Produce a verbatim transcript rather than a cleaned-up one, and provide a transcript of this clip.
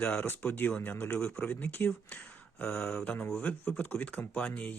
Для розподілення нульових провідників, е, в даному випадку від компанії.